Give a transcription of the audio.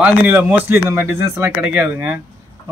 பாந்தினியில் mostly இந்த மாதிரி designs எல்லாம் கிடைக்காதுங்க.